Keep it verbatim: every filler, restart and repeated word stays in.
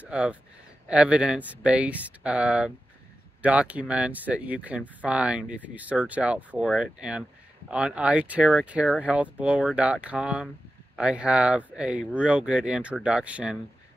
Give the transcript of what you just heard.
Of evidence-based uh, documents that you can find if you search out for it. And on i terracare health blower dot com, I have a real good introduction.